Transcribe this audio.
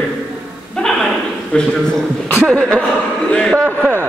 Push to the floor.